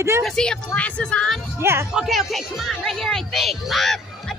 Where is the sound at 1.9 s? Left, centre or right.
Centre.